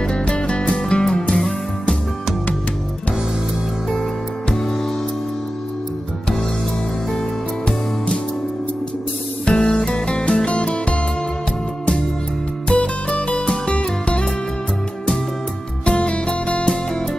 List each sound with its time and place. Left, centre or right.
0.0 s music: left
9.5 s music: left
12.6 s music: left
15.8 s music: left